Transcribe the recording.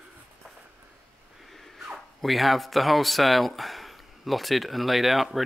We have the whole sail lotted and laid out, ready.